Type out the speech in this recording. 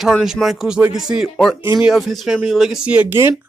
tarnish Michael's legacy or any of his family legacy again.